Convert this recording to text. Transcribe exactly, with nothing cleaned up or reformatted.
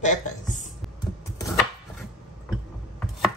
Peppers.